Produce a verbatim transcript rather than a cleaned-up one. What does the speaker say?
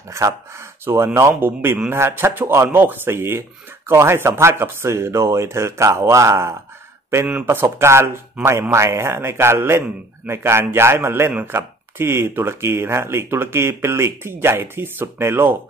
นะครับ ส่วนน้องบุ๋มบิ๋มนะฮะชัชชุอรโมกศรีก็ให้สัมภาษณ์กับสื่อโดยเธอกล่าวว่าเป็นประสบการณ์ใหม่ๆฮะในการเล่นในการย้ายมาเล่นกับที่ตุรกีนะฮะลีกตุรกีเป็นลีกที่ใหญ่ที่สุดในโลก